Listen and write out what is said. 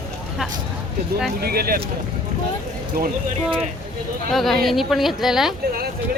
हा. ते दोन मुली गेल्या, दोन. बघा, हिनी पण घेतलेलं आहे.